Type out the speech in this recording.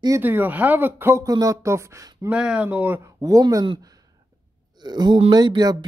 Either you have a coconut of man or woman who may be